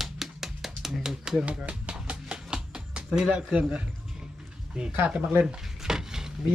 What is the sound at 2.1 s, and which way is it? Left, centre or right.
Music, right.